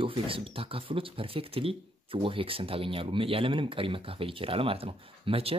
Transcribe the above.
Of x ብታካፍሉት perfectly q of x ን ታገኛሉ። ያለምንም ቀሪ መካፈል ይችላል ማለት ነው። መቼ?